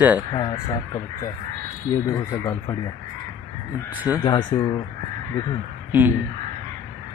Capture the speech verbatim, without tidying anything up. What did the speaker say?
है। हाँ, सांप का बच्चा है। ये देखो सर गालफड़िया। अच्छा। जहाँ से वो देखो। हम्म।